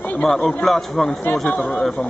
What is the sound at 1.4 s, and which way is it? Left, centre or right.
Speech, left.